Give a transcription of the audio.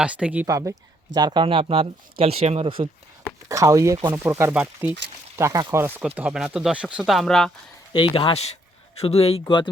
গাছ থেকেই পাবে, যার কারণে আপনার ক্যালসিয়ামের ওষুধ খাওয়িয়ে কোনো প্রকার বাড়তি টাকা খরচ করতে হবে না। তো দর্শক শ্রোতা, আমরা এই ঘাস শুধু এই গোয়াতি।